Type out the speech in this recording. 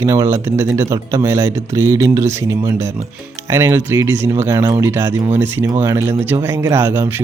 ഇങ്ങനെ വെള്ളത്തിന്റെ ഇതിന്റെ തൊട്ട മേലായിട്ട് 3Dന്റെ ഒരു സിനിമ ഉണ്ടായിരുന്നു. അങ്ങനെ ഞങ്ങൾ 3D cinema കാണാൻ വേണ്ടിയിട്ട് ആദ്യം മോനെ സിനിമ കാണില്ലെന്ന് വെച്ചാൽ ഭയങ്കര ആകാംക്ഷ.